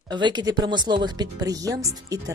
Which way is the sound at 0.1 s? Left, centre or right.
Centre.